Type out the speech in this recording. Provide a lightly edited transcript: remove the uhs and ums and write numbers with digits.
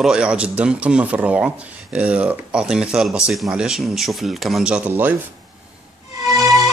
رائعة جدا، قمة في الروعة. أعطي مثال بسيط معلش، نشوف الكمانجات ال live.